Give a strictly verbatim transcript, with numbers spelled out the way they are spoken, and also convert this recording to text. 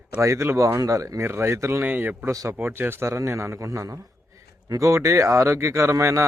రైతులు బాగుండాలి. మీరు రైతుల్ని ఎప్పుడూ సపోర్ట్ చేస్తారని నేను అనుకుంటున్నాను. ఇంకొకటి, ఆరోగ్యకరమైన.